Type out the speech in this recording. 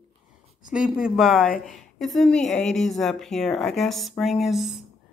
Sleepy bye. It's in the 80s up here. I guess spring is